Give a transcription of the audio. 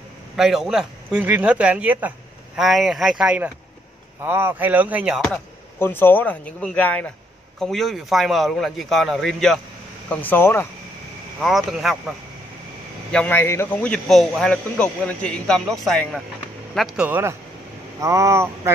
Đầy đủ nè, nguyên zin hết từ anh Z nè, hai khay nè. Đó, khay lớn khay nhỏ nè, con số nè, những cái vân gai nè, không có dấu bị phai mờ luôn là anh chị coi nè, rin chưa, cần số nè. Đó, từng học nè. Dòng này thì nó không có dịch vụ hay là cứng đục nên anh chị yên tâm. Lót sàn nè, nách cửa nè. Đó, đây.